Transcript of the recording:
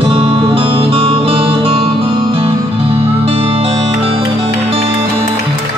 (no speech)